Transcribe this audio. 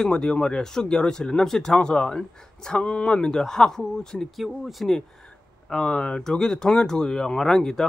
མ་གཏོགས་ཡོད་མ་རེད། ཤུགས་རྒྱག་རོགས་བྱེད་ལ། གནམ་གཤིས་གྲང་སོང་ཨ། ཚང་མ་མི་འདུག་ཧ་ཧུ་ཕྱིན་ནས་སྐྱིད་པོ་ཕྱིན་ནས་འགྲོ་གི་དེ་མཐོང་མཁན་འགྲོ་གི་ཡོད། ང་རང་གི་ད།